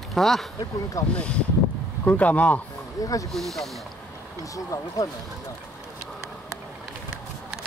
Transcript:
啊？彼军舰呢？军舰吼。应该是军舰啦，运输舰款啦。